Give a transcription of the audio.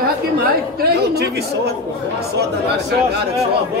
Rápido demais, 3 minutos. Eu tive sorte, sorte danada, cagada, sorte.